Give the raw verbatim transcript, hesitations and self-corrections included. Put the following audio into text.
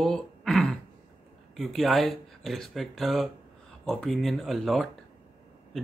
क्योंकि I respect her opinion a lot.